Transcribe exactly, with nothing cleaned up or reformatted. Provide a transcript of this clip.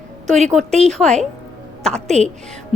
তৈরি করতেই হয়, তাতে।